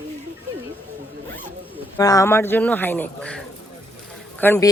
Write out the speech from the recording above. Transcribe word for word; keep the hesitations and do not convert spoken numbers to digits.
আমার জন্য হাইনেক, কারণ।